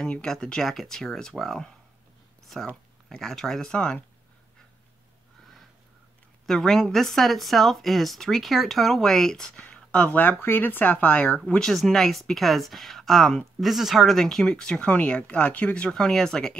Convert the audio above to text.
And you've got the jackets here as well. So I gotta try this on. The ring, this set itself is 3 carat total weight of lab created sapphire, which is nice because this is harder than cubic zirconia. Cubic zirconia is like an